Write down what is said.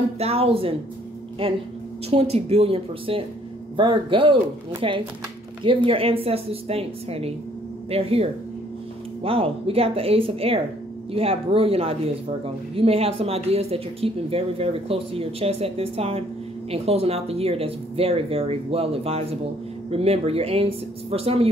1,020 billion percent Virgo, okay? Give your ancestors thanks, honey. They're here. Wow, we got the Ace of Air. You have brilliant ideas, Virgo. You may have some ideas that you're keeping very, very close to your chest at this time, and closing out the year, that's very, very well advisable. Remember, your aims, for some of you,